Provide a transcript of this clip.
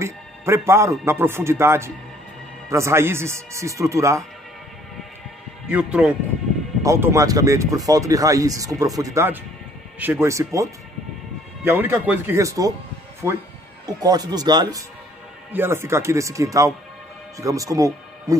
preparo na profundidade para as raízes se estruturar. E o tronco, automaticamente, por falta de raízes com profundidade, chegou a esse ponto. E a única coisa que restou foi o corte dos galhos. E ela fica aqui nesse quintal, digamos, como um